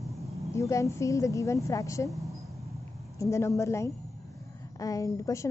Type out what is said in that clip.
You can fill the given fraction in the number line. And question.